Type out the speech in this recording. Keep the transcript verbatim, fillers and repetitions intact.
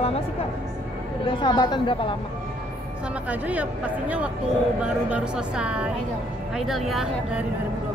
Lama sih, Kak? Udah sahabatan berapa lama? Sama Kak Joy ya pastinya waktu baru-baru selesai Idol, Idol ya, dari dua ribu dua.